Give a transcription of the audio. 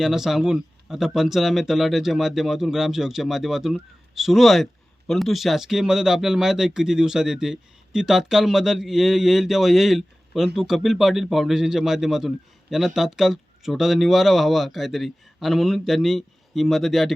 यांना सांगून आता पंचनामे तलाट्याच्या माध्यमातून, ग्रामसेवकच्या माध्यमातून सुरू आहेत. परंतु शासकीय मदत आपल्याला माहीत आहे किती दिवसात येते. ती तात्काळ मदत येईल तेव्हा येईल, परंतु कपिल पाटील फाउंडेशनच्या माध्यमातून यांना तात्काळ छोटासा निवारा व्हावा काहीतरी आणि म्हणून त्यांनी ही मदत या ठिकाणी.